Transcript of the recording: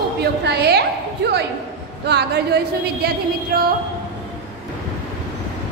ઉપયોગ થાય એ જોયું. તો આગળ જોઈશું વિદ્યાર્થી મિત્રો.